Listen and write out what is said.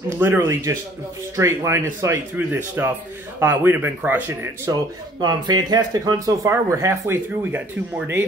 Literally just straight line of sight through this stuff, we'd have been crushing it. So fantastic hunt so far. We're halfway through. We got 2 more days.